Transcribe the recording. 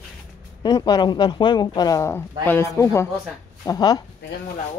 Es para juntar fuego, para la estufa. Cosa. Ajá. Dejemos la